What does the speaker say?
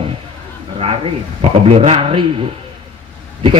Rari. Pak beli rari, Bu. Jika.